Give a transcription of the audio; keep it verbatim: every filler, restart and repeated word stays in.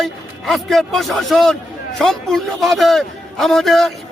আজকের প্রশাসন সম্পূর্ণভাবে আমাদের।